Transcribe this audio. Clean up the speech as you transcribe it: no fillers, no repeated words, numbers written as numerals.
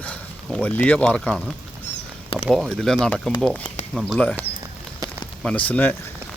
വലിയ പാർക്കാണ്. അപ്പോൾ ഇതിൽ നടക്കുമ്പോൾ നമ്മളെ മനസ്സിനെ